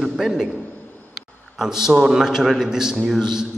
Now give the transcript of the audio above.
Pending. And so naturally this news